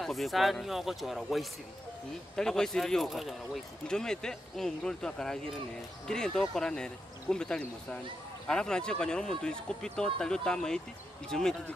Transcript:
Abasani ogochora gwaisiri. Tari gwaisiri rioka. Ogochora gwaisiri. Inche omanyete omomura oria twakaragire nere, kera egento ogokora nere, kumbe tari mosani. Alafu nachire konyora omonto isiko pi totari otamaeti, inche omanyete.